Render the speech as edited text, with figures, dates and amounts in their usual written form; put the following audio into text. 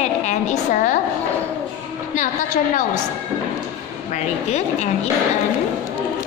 And it's a... Now touch your nose. Very good. And it's an...